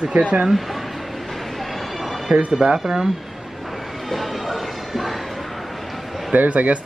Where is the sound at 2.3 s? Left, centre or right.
Right.